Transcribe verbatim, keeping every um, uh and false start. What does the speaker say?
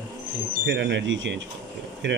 फिर energy change करती है, फिर।